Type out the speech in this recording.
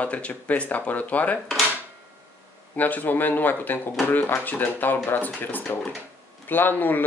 Trece peste apărătoare. În acest moment nu mai putem coborî accidental brațul fierăstrăului. Planul